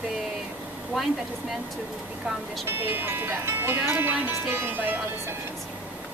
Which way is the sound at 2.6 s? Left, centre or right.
Right.